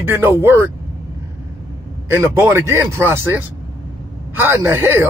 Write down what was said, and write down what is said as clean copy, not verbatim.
Did no work in the born again process. How in the hell